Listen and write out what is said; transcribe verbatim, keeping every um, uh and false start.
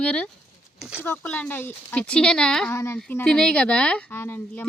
గారు? పిచ్చి కుక్కలండి అవి. పిచ్చియేనా? అవునండి, తినేయి కదా. అవునండి.